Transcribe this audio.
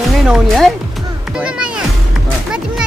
नहुने है।